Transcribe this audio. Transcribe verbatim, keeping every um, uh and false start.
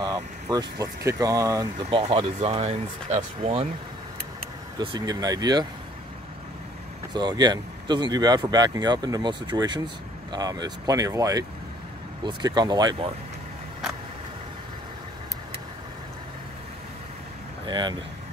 Um, first, let's kick on the Baja Designs S one, just so you can get an idea. So again, doesn't do bad for backing up into most situations. Um, it's plenty of light. Let's kick on the light bar. And